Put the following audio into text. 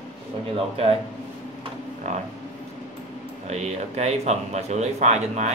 Coi như là ok rồi. Thì cái phần mà xử lý file trên máy.